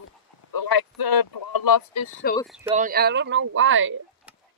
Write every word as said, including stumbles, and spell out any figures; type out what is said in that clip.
Like, the bloodlust is so strong. I don't know why.